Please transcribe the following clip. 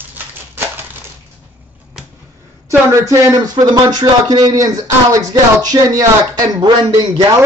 Tundra Tandems for the Montreal Canadiens, Alex Galchenyuk and Brendan Gallagher.